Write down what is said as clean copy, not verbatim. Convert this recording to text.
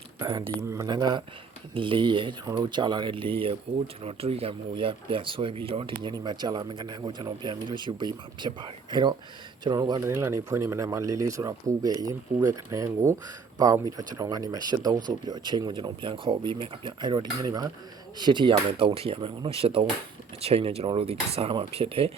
အဲဒီမနက်က၄ရယ်ကျွန်တော်တို့ကျလာတဲ့၄ရယ်ကိုကျွန်တော်တြိဂံမူရပြန်ဆွဲပြီးတော့ဒီညနေမှာကျလာမယ့်ဂဏန်းကိုကျွန်တော်ပြန်ပြီးတော့ယူပေးမှာဖြစ်ပါတယ်။အဲ့တော့ကျွန်တော်တို့ကတနင်္လာနေ့ဖွင့်နေမနက်မှာလေးလေးဆိုတာပူးခဲ့ရင်ပူးတဲ့ဂဏန်းကိုပေါင်းပြီးတော့ကျွန်တော်ကနေမှ83ဆိုပြီးတော့အချိန်ကိုကျွန်တော်ပြန်ခေါ်ပေးမယ်ခင်ဗျ။အဲ့တော့ဒီညနေမှာ8ထိရမယ်3ထိရမယ်ပေါ့နော်။83အချိန်နဲ့ကျွန်တော်တို့ဒီကစားမှာဖြစ်တယ်။